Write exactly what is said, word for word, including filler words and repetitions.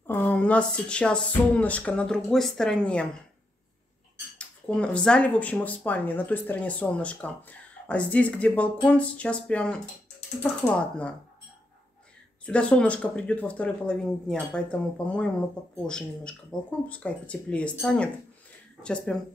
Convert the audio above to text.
А, у нас сейчас солнышко на другой стороне. В, ком... в зале, в общем, и в спальне, на той стороне солнышко. А здесь, где балкон, сейчас прям прохладно. Сюда солнышко придет во второй половине дня, поэтому, по-моему, мы попозже немножко балкон, пускай потеплее станет. Сейчас прям